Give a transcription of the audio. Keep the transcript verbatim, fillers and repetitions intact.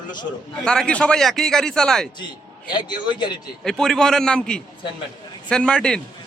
তারা কি সবাই একই গাড়ি চালায়? জি, এক ওই গাড়িটি। এই পরিবহনের নাম কি? Saint Martin. Saint Martin.